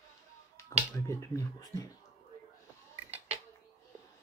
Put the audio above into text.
Какой обед у меня вкусный.